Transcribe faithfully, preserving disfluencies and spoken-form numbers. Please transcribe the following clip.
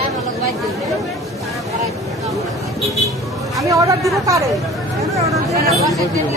আমি অর্ডার দিব কারে?